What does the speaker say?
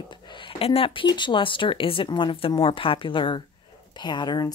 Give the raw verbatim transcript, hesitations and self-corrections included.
And that Peach Luster isn't one of the more popular patterns.